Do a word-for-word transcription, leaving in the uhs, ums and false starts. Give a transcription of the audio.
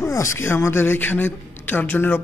আজকে আমাদের এখানে চারজনের।